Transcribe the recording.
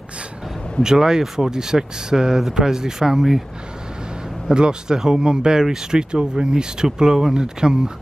In July of 46, the Presley family had lost their home on Berry Street over in East Tupelo and had come